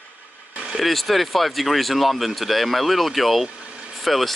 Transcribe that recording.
It is 35 degrees in London today. My little girl fell asleep.